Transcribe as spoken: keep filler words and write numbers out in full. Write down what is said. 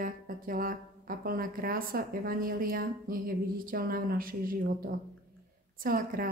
A telách a plná krása Evanjelia nech je viditeľná v našich životoch. Celá krása.